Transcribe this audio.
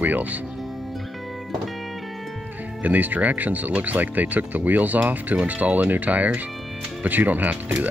Wheels. In these directions, it looks like they took the wheels off to install the new tires, but you don't have to do that.